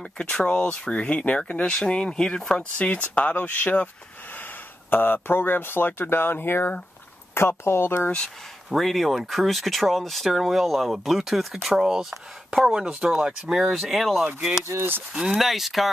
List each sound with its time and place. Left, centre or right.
0.2 s speech: left
8.6 s speech: centre
14.2 s speech: centre
15.3 s speech: centre